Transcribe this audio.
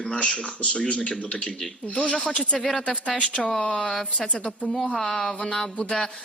Наших союзників до таких дій. Дуже хочеться вірити в те, що вся ця допомога, вона буде.